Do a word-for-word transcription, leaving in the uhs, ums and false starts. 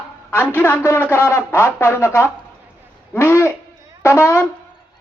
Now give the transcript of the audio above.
आणखीन आंदोलन करायला भाग पाडू नका. मी तमाम.